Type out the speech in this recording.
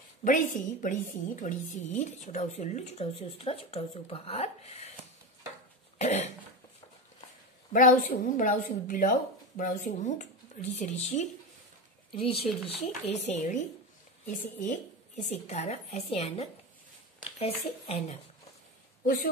बड़ी सी ईट, बड़ी सी ईट, बड़ी सी ईट, छोटा उसे उल्लू, छोटा उसे उस्तरा, छोटा उसे उपहार, बड़ा उसे ऊँट, बड़ा उसे ऊँट बिलाओ, बड़ा उसे ऊँट, री से ऋषि, री से ऋषि, ए से एड़ी, ए से एक, ए से एक तारा, ऐसे ऐनक, ऐसे ऐनक। उसे।